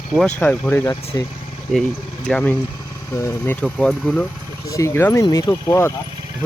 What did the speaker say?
কুয়াশায় ভরে যাচ্ছে এই গ্রামীণ মেঠো পথগুলো। সেই গ্রামীণ মেঠো পথ।